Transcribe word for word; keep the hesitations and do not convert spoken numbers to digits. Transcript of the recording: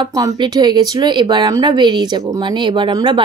Complete হয়ে গেছিলো, এবার আমরা বেরিয়ে যাব, মানে এবার আমরা।